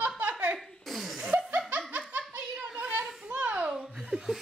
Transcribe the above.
You don't know how to blow.